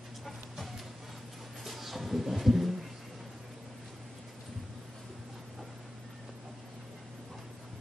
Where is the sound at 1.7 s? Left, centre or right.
Centre.